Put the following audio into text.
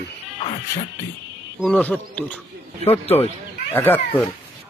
68। 69। 70। 71।